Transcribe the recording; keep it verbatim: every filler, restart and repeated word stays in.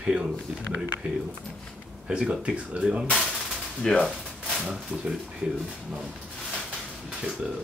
Pale, it's very pale. Has it got ticks early on? Yeah. Uh, it's very pale now. You check the.